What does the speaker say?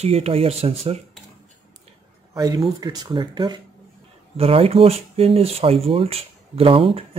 IR sensor. I removed its connector. The rightmost pin is 5 volts ground.